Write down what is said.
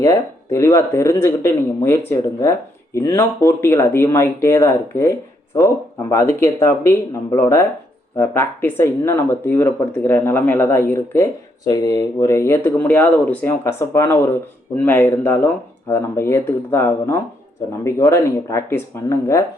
தெளிவாக தெரிஞ்சுக்கிட்டு நீங்கள் முயற்சி எடுங்க. இன்னும் போட்டிகள் அதிகமாகிக்கிட்டே தான் இருக்குது. ஸோ நம்ம அதுக்கேற்றாப்படி நம்மளோட ப்ராக்டிஸை இன்னும் நம்ம தீவிரப்படுத்துகிற நிலமையில தான் இருக்குது. ஸோ இது ஒரு ஏற்றுக்க முடியாத ஒரு விஷயம், கசப்பான ஒரு உண்மையாக இருந்தாலும் அதை நம்ம ஏற்றுக்கிட்டு தான் ஆகணும். ஸோ நம்பிக்கையோடு நீங்கள் ப்ராக்டிஸ் பண்ணுங்கள்.